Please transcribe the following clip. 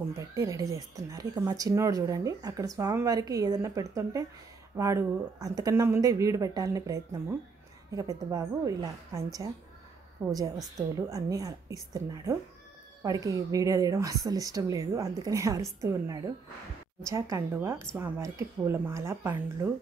పెట్టి రెడీ చేస్తున్నారు. ఇక మా చిన్నోడు చూడండి, అక్కడ స్వామివారికి ఏదన్నా పెడుతుంటే వాడు అంతకన్నా ముందే వీడు పెట్టాలని ప్రయత్నము. ఇక పెద్ద బాబు ఇలా పంచ పూజ వస్తువులు అన్నీ ఇస్తున్నాడు. వాడికి వీడియో తీయడం అస్సలు ఇష్టం లేదు, అందుకని అరుస్తూ ఉన్నాడు. పంచ, కండువ, స్వామివారికి పూలమాల, పండ్లు.